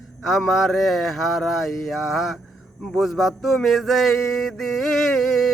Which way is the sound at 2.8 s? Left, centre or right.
Centre.